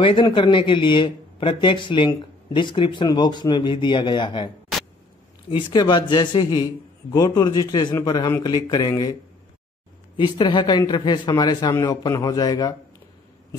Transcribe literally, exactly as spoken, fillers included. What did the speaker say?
आवेदन करने के लिए प्रत्यक्ष link description box में भी दिया गया है। इसके बाद जैसे ही go to registration पर हम क्लिक करेंगे, इस तरह का इंटरफेस हमारे सामने ओपन हो जाएगा।